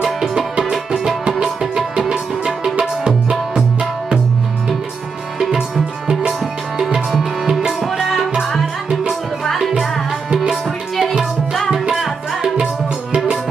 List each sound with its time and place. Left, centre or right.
0.0 s music: centre
3.2 s tabla: right
5.4 s music: centre
6.2 s tabla: centre
7.7 s music: centre
11.9 s tabla: centre